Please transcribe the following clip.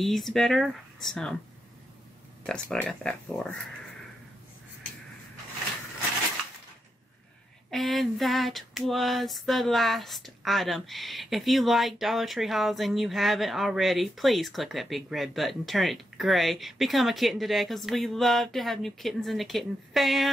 Better. So that's what I got that for. And that was the last item. If you like Dollar Tree hauls and you haven't already, please click that big red button, turn it gray, become a kitten today, because we love to have new kittens in the kitten fam.